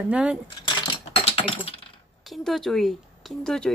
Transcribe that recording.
이거는 아이고, 킨더조이.